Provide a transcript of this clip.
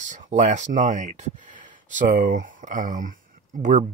last night. So we're